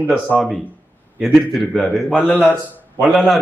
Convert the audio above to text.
Sami எதிர்த்திருக்கிறாரு. Vallalar.